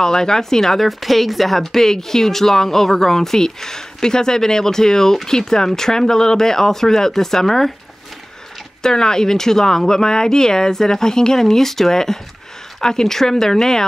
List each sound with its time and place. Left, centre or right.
0.0 s speech: left
0.7 s speech: centre
8.8 s speech: left